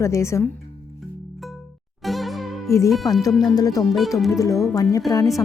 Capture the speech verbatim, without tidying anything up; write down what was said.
ప్రదేశం. ఇది పంతొమ్మిది వందల తొంభై తొమ్మిదిలో వన్యప్రాణి.